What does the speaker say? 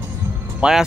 Last